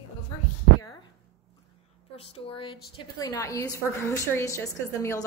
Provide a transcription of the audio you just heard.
Over here for storage, typically not used for groceries just because the meals